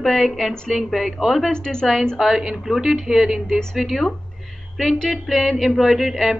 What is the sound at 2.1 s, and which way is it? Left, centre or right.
Speech, centre.